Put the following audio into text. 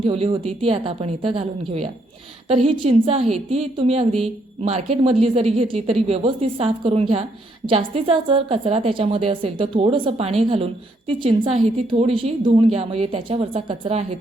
ठेवली होती ती आता आपण इथं घालून घेऊया. तर ही चिंच आहे ती तुम्ही अगदी मार्केटमधली जरी घेतली तरी व्यवस्थित साफ करून घ्या. जास्तीचा जर कचरा त्याच्यामध्ये असेल तर थोडंसं पाणी घालून ती चिंच आहे ती थोडीशी धुवून घ्या, म्हणजे त्याच्यावरचा कचरा आहे.